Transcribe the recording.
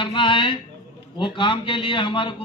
करना है, वो काम के लिए हमारे को।